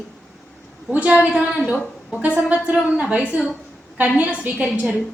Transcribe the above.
పూజా విధానంలో 1 సంవత్సరం ఉన్న వయసు కన్యను స్వీకరించరు.